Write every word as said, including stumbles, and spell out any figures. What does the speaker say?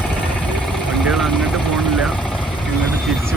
വണ്ടികൾ അങ്ങോട്ട് പോകണില്ല, ഇങ്ങോട്ട് തിരിച്ച്.